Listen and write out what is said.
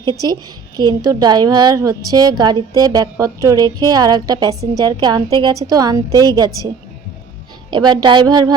রেখেছি, কিন্তু ড্রাইভার হচ্ছে গাড়িতে ব্যাগপত্র রেখে আর একটা প্যাসেঞ্জারকে আনতে গেছে, তো আনতেই গেছে। এবার ড্রাইভার।